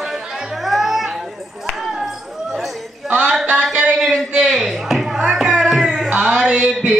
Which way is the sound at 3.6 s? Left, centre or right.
Centre.